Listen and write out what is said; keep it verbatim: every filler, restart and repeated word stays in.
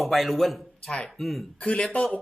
งไปลูเวน ใช่ อืม คือเลสเตอร์